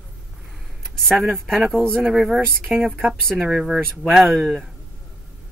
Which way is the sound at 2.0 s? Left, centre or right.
Centre.